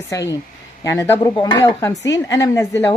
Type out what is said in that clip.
90، يعني ده ب 450، أنا منزلاه.